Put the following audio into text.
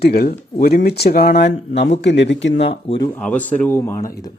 ഒരുമിച്ച് കാണാൻ നമുക്ക് ലഭിക്കുന്ന ഒരു അവസരവുമാണ് ഇത്.